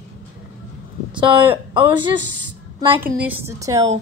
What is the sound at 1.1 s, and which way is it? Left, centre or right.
Speech, centre.